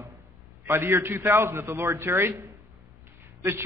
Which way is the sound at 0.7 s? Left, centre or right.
Right.